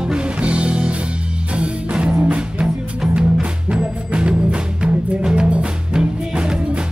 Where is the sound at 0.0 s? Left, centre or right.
Right.